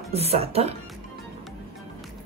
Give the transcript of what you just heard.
الزعتر.